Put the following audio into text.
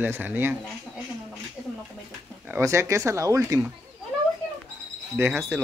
Le salía. Eso me lo comí yo. O sea que esa es la última. Es la última. Dejaste.